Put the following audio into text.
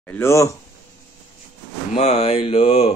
Milo. Milo.